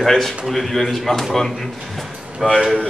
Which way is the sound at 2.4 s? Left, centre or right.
Centre.